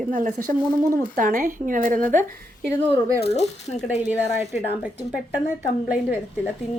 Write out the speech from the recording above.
നല്ല പക്ഷേ മൂന്ന് മൂന്ന് മുത്താണേ ഇങ്ങനെ വരുന്നത്. 200 രൂപയേ ഉള്ളൂ. നിങ്ങൾക്ക് ഡെയിലി വെയർ ആയിട്ട് ഇടാൻ പറ്റും. പെട്ടെന്ന് കംപ്ലൈൻറ്റ് വരത്തില്ല. തിൻ.